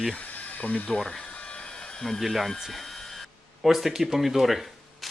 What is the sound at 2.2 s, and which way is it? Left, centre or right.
Speech, centre.